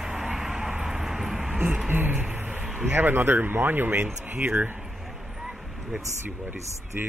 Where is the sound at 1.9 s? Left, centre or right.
Right.